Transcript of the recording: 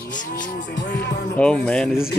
Oh man, this is